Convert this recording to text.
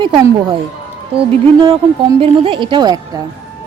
Combo হয়, তো বিভিন্ন রকম কম্বের মধ্যে এটাও একটা।